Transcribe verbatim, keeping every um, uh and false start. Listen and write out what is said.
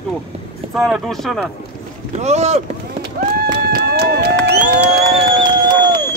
I cara Dušana.